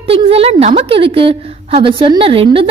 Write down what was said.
Things எல்லாம் நமக்கு எதுக்கு? அவ சொன்ன ரெண்டும்.